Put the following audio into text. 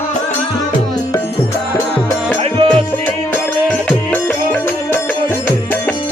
I go.